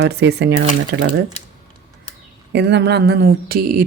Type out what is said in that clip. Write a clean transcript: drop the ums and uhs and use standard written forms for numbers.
ഒരു സൈസ് തന്നെയാണ് വന്നിട്ടുള്ളത്. ഇത് നമ്മൾ അന്ന് 120